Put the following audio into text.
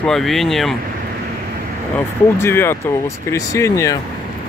Благословением. В 8:30 воскресенья.